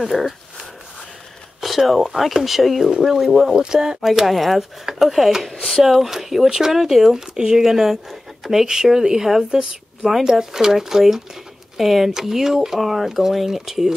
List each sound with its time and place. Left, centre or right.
0.0 s speech: centre
2.8 s speech: centre
3.1 s speech: centre
4.0 s speech: centre
5.9 s speech: centre